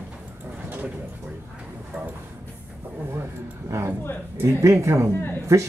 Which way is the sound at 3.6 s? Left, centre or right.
Right.